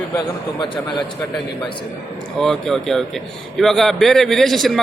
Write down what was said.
ವಿಭಾಗನೂ ತುಂಬ ಚೆನ್ನಾಗಿ ಅಚ್ಚುಕಟ್ಟಾಗಿ ನಿಭಾಯಿಸಿದೆ. Okay okay okay ಇವಾಗ ಬೇರೆ ವಿದೇಶಿ ಸಿನಿಮಾ.